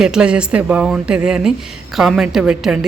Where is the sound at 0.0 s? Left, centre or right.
Centre.